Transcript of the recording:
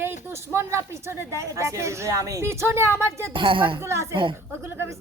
এই দুশমনরা পিছনে দেখেন, পিছনে আমার যে দুশমনগুলো আছে ওগুলোকে আমি।